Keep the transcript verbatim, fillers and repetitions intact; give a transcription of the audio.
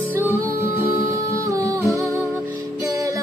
Để.